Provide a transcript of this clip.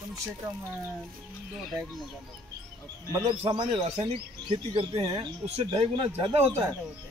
कम से कम 2-2.5 गुना ज़्यादा। मतलब सामान्य रासायनिक खेती करते हैं उससे 2.5 गुना ज्यादा होता है।